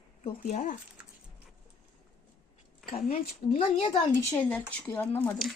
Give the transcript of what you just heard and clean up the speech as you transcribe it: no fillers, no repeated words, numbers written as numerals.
Yok ya. Kamyon çıktı. Bunlar niye dandik şeyler çıkıyor anlamadım.